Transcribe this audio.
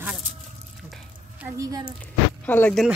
আর কি করে? ভালো লাগছে না।